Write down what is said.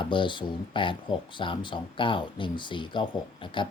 เบอร์ 0863291496 นะครับ